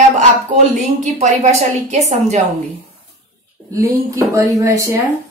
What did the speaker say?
अब आपको लिंग की परिभाषा लिख के समझाऊंगी। लिंग की परिभाषा।